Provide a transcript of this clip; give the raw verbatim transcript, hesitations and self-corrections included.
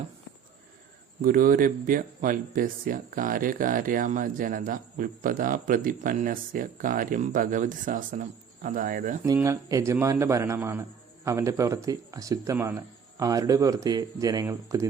ഗുരോരഭ്യവൽപ്യസ്യ കാര്യകാര്യമജനത ഉൽപദാ പ്രതിപന്നസ്യ കാര്യം ഭഗവതി ശാസനം. അതായത്, നിങ്ങൾ യജമാനന്റെ ഭരണമാണ്, അവന്റെ പ്രവൃത്തി അശുദ്ധമാണ്. ആരുടെ പ്രവൃത്തിയെ ജനങ്ങൾ പ്രതി.